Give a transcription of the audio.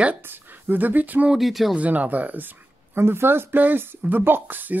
Yet with a bit more details than others. In the first place, the box is